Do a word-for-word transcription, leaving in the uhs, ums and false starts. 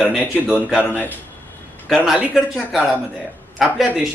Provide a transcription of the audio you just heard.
करण्याची दोन कारणं आहेत. कारण अलीकडच्या काळामध्ये आपल्या देशात.